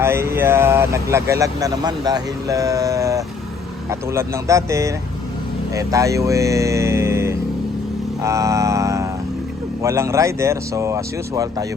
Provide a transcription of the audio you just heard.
Ay naglagalag na naman dahil katulad ng dati, eh, tayo eh walang rider. So as usual, tayo